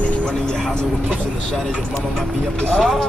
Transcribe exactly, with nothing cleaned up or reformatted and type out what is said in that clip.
Running your house with pumps in the shadow, your mama might be up inside.